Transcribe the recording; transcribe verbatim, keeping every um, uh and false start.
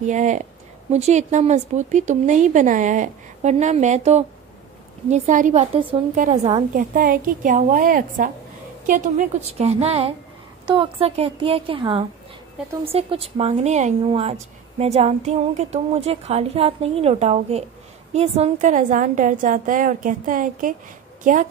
किया है, मुझे इतना मजबूत भी तुमने ही बनाया है, वरना मैं तो। ये सारी बातें सुनकर अजान कहता है कि क्या हुआ है अक्सा, क्या तुम्हें कुछ कहना है? तो अक्सा कहती है कि हाँ, मैं तुमसे कुछ मांगने आई हूँ आज। मैं जानती हूँ कि तुम मुझे खाली हाथ नहीं लौटाओगे। ये सुनकर अजान डर जाता है और कहता है कि क्या।